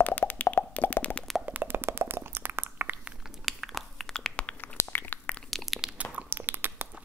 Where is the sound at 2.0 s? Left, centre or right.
Right.